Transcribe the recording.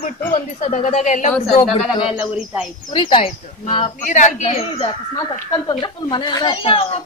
ಬಿಟ್ಟು ಒಂದ್ ದಿವಸ ದಗದಗ ಎಲ್ಲ ಎಲ್ಲ ಉರಿತಾ ಇತ್ತು. ಉರಿತಾ ಇತ್ತು. ನೀರ್ ಹಾಕಿ ಅಕಸ್ಮಾತ್ ಹತ್ಕಂತಂದ್ರೆ ಫುಲ್ ಮನೆ ಎಲ್ಲ.